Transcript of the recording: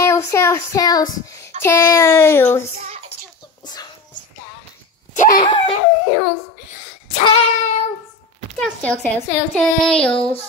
Tails, tails, tails, tails, tails, tails, tails, tails, tails, tails, tails.